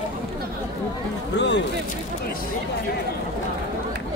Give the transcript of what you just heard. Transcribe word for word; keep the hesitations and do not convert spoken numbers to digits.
Bro.